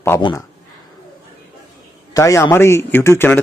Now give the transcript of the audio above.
পাবো না। তাই আমার এই ইউটিউব চ্যানেলে।